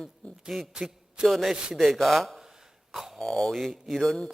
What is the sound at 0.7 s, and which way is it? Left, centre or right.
Speech, centre.